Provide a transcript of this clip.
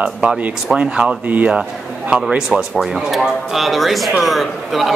Bobby, explain how the race was for you. The race for the